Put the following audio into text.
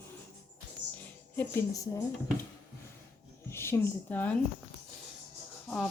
Hepinize şimdiden.